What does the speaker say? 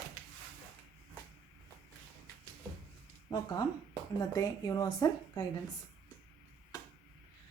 നോക്കാം ഇന്നത്തെ universal guidance.